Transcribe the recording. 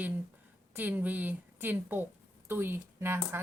จินวี จินปกตุยนะคะ